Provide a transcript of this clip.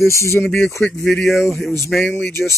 This is going to be a quick video. It was mainly just